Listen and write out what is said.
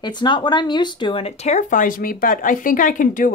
It's not what I'm used to and it terrifies me, but I think I can do